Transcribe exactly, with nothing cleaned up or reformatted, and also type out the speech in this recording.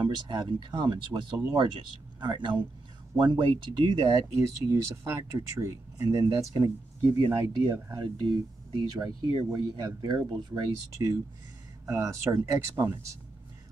Numbers have in common? So what's the largest? All right, now one way to do that is to use a factor tree, and then that's gonna give you an idea of how to do these right here where you have variables raised to uh, certain exponents.